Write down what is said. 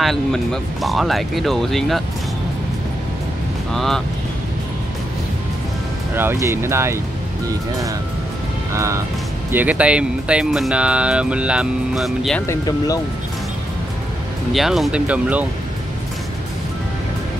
Mình mới bỏ lại cái đồ riêng đó. Đó. Rồi gì nữa đây, gì nữa à, về cái tem mình làm mình dán tem trùm luôn, mình dán luôn tem trùm luôn.